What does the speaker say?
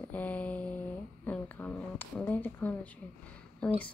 A uncommon. They decline the trade. At least.